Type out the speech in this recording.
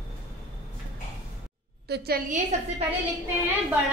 तो चलिए सबसे पहले लिखते हैं बड़ा।